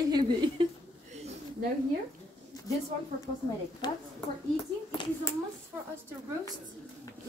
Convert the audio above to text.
Heavy. Now here, this one for cosmetic, but for eating, it is a must for us to roast.